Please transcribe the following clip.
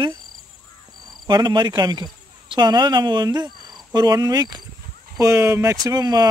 வறண்ட மாதிரி காமிக்கும். ஸோ அதனால் நம்ம வந்து ஒரு 1 வீக் ஒரு மேக்ஸிமம்.